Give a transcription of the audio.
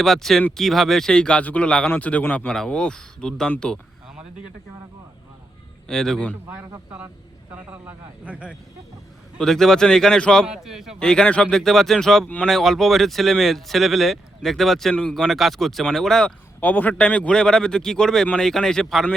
পাচ্ছেন কিভাবে সেই গাছগুলো লাগানো হচ্ছে, দেখুন আপনারা। ওফ, দুর্দান্ত। আমাদের দিকে একটা ক্যামেরা কর। এই দেখুন। ভাইরা সব চারা চারা টারা লাগায়। তো দেখতে পাচ্ছেন এখানে সব দেখতে পাচ্ছেন সব মানে অল্প বয়সের ছেলে মেয়ে, ছেলে পেলে দেখতে পাচ্ছেন মানে কাজ করছে। মানে ওরা অবসর টাইমে ঘুরে বেড়াবে তো কি করবে, মানে এখানে এসে ফার্মে।